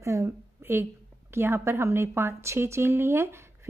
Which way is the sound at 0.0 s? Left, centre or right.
Right.